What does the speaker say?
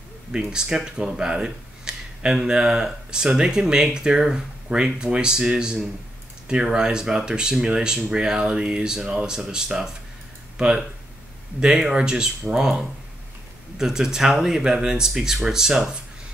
Being skeptical about it. And so they can make their great voices and theorize about their simulation realities and all this other stuff, but they are just wrong. The totality of evidence speaks for itself.